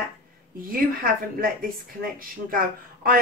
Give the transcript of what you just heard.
You haven't let this connection go. I